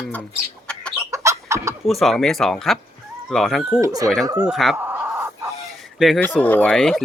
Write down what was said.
คู่2เม2ครับ หล่อทั้งคู่สวยทั้งคู่ครับ เรียงสวยๆ